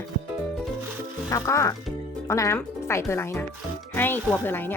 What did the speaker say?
เราก็เอาน้ำใส่เพอร์ไลท์นะ ให้ตัวเพอร์ไลท์เนี่ย